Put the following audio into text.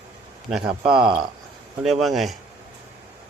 นะครับ ก็เขาเรียกว่าไง